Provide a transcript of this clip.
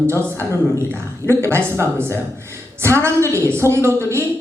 먼저 사르노리라. 이렇게 말씀하고 있어요. 사람들이, 성도들이